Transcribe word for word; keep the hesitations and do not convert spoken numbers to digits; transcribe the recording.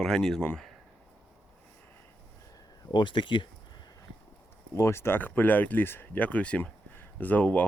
Організмом. Ось такі. Ось так пиляють ліс. Дякую всім за увагу.